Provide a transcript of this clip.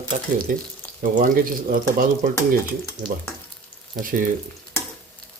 टाकले होते. वांग्याची आता बाजू पलटून घ्यायची. हे बघा, असे.